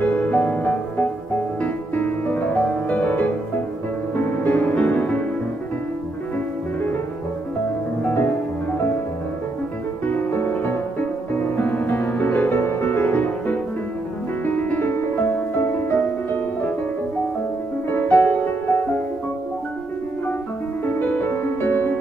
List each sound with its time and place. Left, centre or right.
0.0 s music: centre
10.0 s music: left
17.8 s music: left
20.8 s music: centre